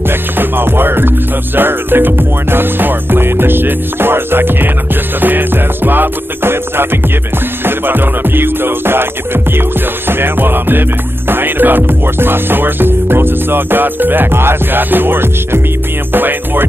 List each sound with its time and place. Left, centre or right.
0.4 s music: right